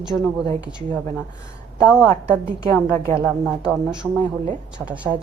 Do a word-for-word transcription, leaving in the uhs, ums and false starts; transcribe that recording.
জন্য বোধহয় কিছুই হবে না। তাও আটটার দিকে আমরা গেলাম, না তো অন্য সময় হলে ছটা সাড়ে।